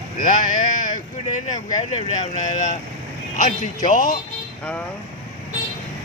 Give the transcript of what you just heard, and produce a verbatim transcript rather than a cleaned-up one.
Lại cứ đến em gái đẹp đẹp này là ăn thịt chó. Ờ.